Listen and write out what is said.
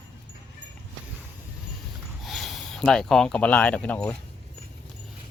ได้ของก็บ่หลายดอกพี่น้องเอ้ย